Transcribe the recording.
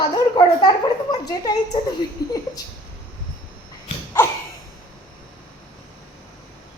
আদর করো, তারপরে তোমার যেটা ইচ্ছে তুমি নিয়ে এসো।